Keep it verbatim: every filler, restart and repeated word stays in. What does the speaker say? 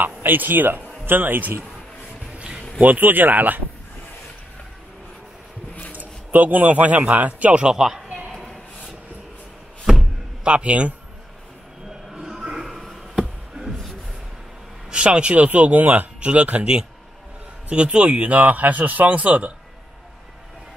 A T 的，真 A T。我坐进来了，多功能方向盘，轿车化，大屏，上汽的做工啊，值得肯定。这个座椅呢还是双色的。